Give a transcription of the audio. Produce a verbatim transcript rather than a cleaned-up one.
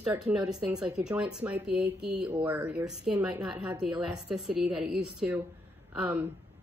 Start to notice things like your joints might be achy or your skin might not have the elasticity that it used to. Um,